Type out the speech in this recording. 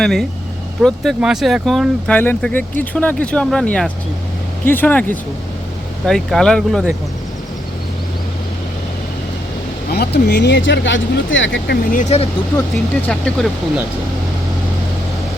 প্রত্যেক মাসে এখন থাইল্যান্ড থেকে কিছু না কিছু আমরা নিয়ে আসছি, কিছু না কিছু। তাই কালারগুলো দেখুন। আমার তো মিনিয়েচার গাছগুলোতে এক একটা মিনিয়েচারে দুটো তিনটে চারটে করে ফুল আছে।